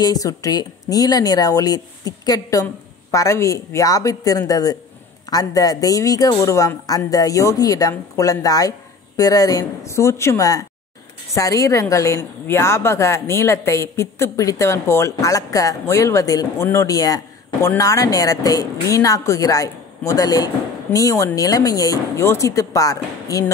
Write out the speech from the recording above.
சுற்றி நீல நிற ஒளி திக்கெட்டும் பரவி வியாபித்திருந்தது. அந்த தெய்வீக உருவம் அந்த யோகியிடம், குழந்தாய், பிறரின் சூட்சும சரீரங்களின் வியாபக நீளத்தை பித்து பிடித்தவன் போல் அளக்க முயல்வதில் உன்னுடைய பொன்னான நேரத்தை வீணாக்குகிறாய். முதலில் நீ உன் நிலைமையை யோசித்துப் பார்.